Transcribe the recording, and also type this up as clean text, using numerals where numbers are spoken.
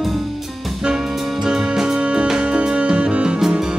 (no speech)